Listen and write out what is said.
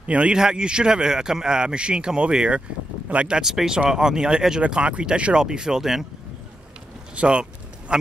You know, you should have a machine come over here, like that space on the edge of the concrete, that should all be filled in. So I'm